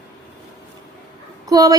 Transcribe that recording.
Kovai.